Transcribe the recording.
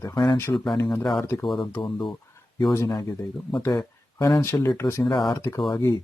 Financial planning ಅಂದರೆ ಆರ್ಥಿಕವಾದಂಥ ಒಂದು ಯೋಜನೆ ಆಗಿದೆ ಇದು. ಮತ್ತು ಫೈನಾನ್ಷಿಯಲ್ ಲಿಟ್ರಸಿ ಅಂದರೆ ಆರ್ಥಿಕವಾಗಿ.